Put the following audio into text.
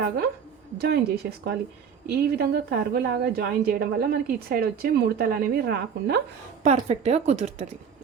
లాగా జాయిన్ చేసేసుకోవాలి. ఈ విధంగా కర్వ్ లాగా జాయిన్ చేయడం వల్ల మనకి ఇటు సైడ్ వచ్చే ముడతలు అనేవి రాకుండా పర్ఫెక్ట్గా కుదురుతుంది.